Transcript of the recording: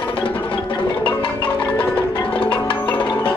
(no speech)